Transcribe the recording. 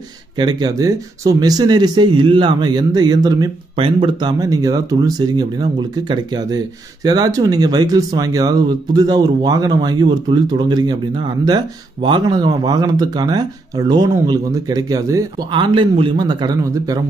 கிடைக்காது. ஸோ மெஷினரிஸே இல்லாமல் எந்த இயந்திரமே பயன்படுத்தாமல் நீங்கள் ஏதாவது தொழில் செய்றீங்க அப்படின்னா உங்களுக்கு கிடைக்காது. ஏதாச்சும் நீங்கள் வெஹிக்கிள்ஸ் வாங்கி, அதாவது புதிதாக ஒரு வாகனம் வாங்கி ஒரு தொழில் தொடங்குறீங்க அப்படின்னா அந்த வாகனத்துக்கான லோனும் உங்களுக்கு வந்து கிடைக்காது. ஆன்லைன் மூலியமாக அந்த கடன் வந்து பெற